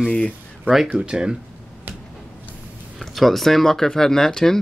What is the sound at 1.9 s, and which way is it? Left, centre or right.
Finger snapping, right.